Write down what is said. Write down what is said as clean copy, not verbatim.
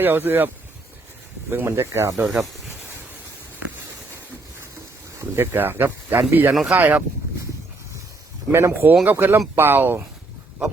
เดี๋ยวซื้อครับ เรื่องบรรยากาศโดดครับ บรรยากาศครับจานบี้จากน้องค่ายครับ แม่น้ำโขงครับเขื่อนลำเปล่า